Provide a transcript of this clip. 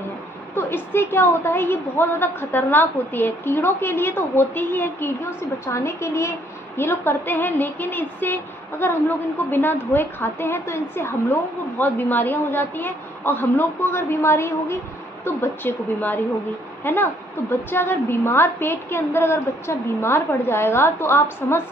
हैं। तो इससे क्या होता है, ये बहुत ज़्यादा ख़तरनाक होती है। कीड़ों के लिए तो होती ही है, कीड़ियों से बचाने के लिए ये लोग करते हैं, लेकिन इससे अगर हम लोग इनको बिना धोए खाते हैं तो इनसे हम लोगों को बहुत बीमारियां हो जाती हैं, और हम लोग को अगर बीमारी होगी तो बच्चे को बीमारी होगी, है ना। तो बच्चा अगर बीमार, पेट के अंदर अगर बच्चा बीमार पड़ जाएगा तो आप समझ